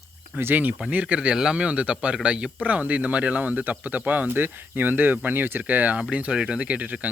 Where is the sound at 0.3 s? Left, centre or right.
Right.